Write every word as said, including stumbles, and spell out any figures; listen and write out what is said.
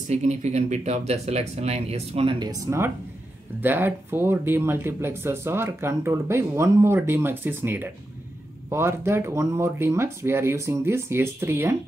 Significant bit of the selection line S one and S zero, that four demultiplexers are controlled by one more demux is needed. For that one more demux, we are using this S three and